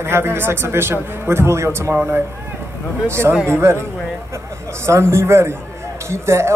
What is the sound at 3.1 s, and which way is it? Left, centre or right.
Speech, right.